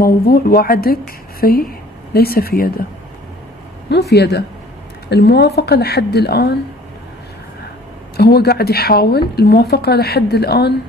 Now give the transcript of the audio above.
موضوع وعدك فيه ليس في يده، مو في يده. الموافقة لحد الآن هو قاعد يحاول، الموافقة لحد الآن.